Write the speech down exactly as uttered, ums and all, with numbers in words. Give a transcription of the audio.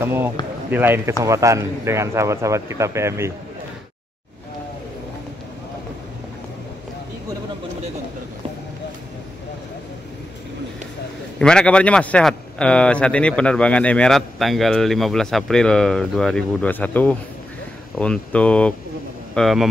Ketemu di lain kesempatan dengan sahabat-sahabat kita P M I. Gimana kabarnya Mas? Sehat? Eh, saat ini penerbangan Emirat tanggal lima belas April dua ribu dua puluh satu untuk eh,